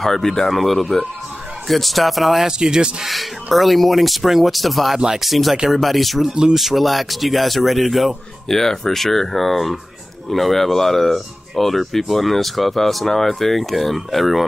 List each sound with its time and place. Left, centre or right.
0.0 s speech: centre
2.4 s speech: centre
3.5 s speech: centre
4.9 s speech: centre